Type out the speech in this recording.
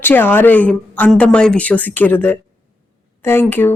പക്ഷെ ആരെയും അന്ധമായി വിശ്വസിക്കരുത്. Thank.